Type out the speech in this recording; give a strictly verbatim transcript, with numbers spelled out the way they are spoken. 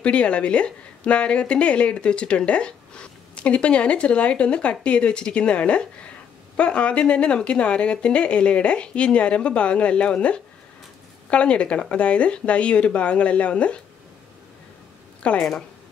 പിടി അളവിൽ നാരകത്തിന്റെ ഇല എടുത്ത് വെച്ചിട്ടുണ്ട്. ഇതിപ്പോൾ ഞാൻ ചെറുതായിട്ടൊന്ന് കട്ട് ചെയ്ത് വെച്ചിരിക്കുന്നതാണ്. അപ്പോൾ ആദ്യം തന്നെ നമുക്ക് ഈ നാരകത്തിന്റെ ഇലയുടെ ഈ ഞരമ്പ് ഭാഗങ്ങളെല്ലാം ഒന്ന് കളഞ്ഞെടുക്കണം. അതായത് ദാ ഈ ഒരു ഭാഗങ്ങളെല്ലാം ഒന്ന് കളയണം.